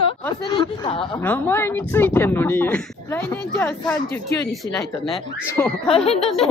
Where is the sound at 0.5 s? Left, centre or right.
Centre.